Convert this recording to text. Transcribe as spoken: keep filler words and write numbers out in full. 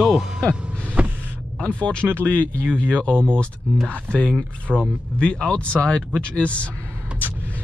So, unfortunately, you hear almost nothing from the outside, which is